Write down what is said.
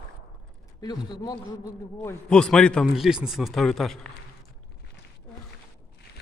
Илюх, тут мог же быть гвоздь. Вот, смотри, там лестница на второй этаж.